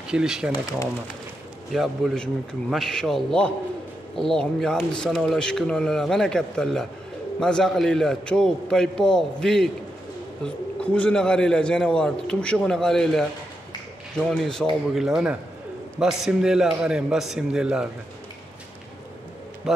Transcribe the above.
Kelishgan ekan omad. Gap bo'lishi mumkin. Mashalloh. Allohimga hamd sanolar, shukronalar. Mana kaptarlar. Maza qilinglar. Cho'p, paypoq, vik. Ko'zini qaranglar jonivorni, tumshug'ini qaranglar. Joning sog' bo'lginlar. Mana bassimdeklar qarang, bassimdeklarni.